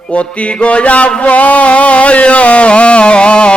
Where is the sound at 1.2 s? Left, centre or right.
Left.